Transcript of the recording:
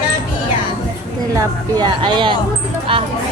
Tilapia. Tilapia. Ayan. Ah.